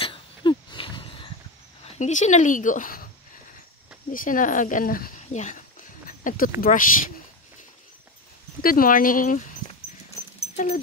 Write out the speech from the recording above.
Hindi siya naligo. Hindi siya nag, ano, yeah. Nag-toothbrush. Good morning. Hello.